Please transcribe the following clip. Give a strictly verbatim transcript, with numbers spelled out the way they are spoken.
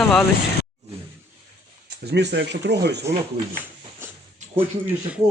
З місця, якщо трогаюсь, воно клинить. Хочу інше коло.